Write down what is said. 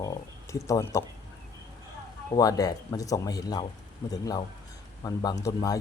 ทิศตะวันตก เพราะว่าแดดมันจะส่องมาเห็นเราไม่ถึงเรา มันบังต้นไม้